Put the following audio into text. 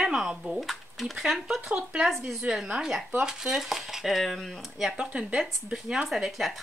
Vraiment beau. Ils prennent pas trop de place visuellement. Ils apportent une belle petite brillance avec la